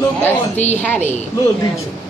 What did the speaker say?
That's D. Hattie. Little Dietrich.